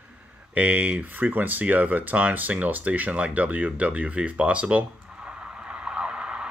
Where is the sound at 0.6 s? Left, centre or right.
Right.